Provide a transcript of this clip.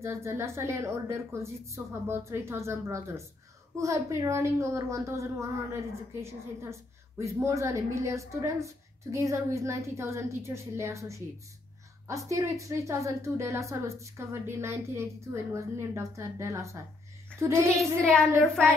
That the Lasallian order consists of about 3,000 brothers who have been running over 1,100 education centers with more than a million students, together with 90,000 teachers and lay associates. Asteroid 3002 De La Salle was discovered in 1982 and was named after De La Salle. Today is 305.